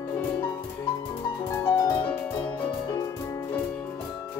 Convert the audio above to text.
(no speech)